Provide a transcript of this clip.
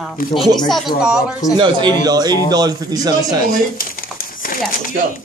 He told me to make sure I brought proof. No, it's $80, $80.57. Yes. Let's go.